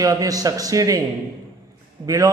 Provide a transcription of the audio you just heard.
Of the succeeding below.